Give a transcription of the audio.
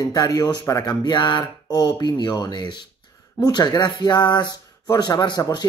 Comentarios para cambiar opiniones. Muchas gracias. Forza Barça por siempre.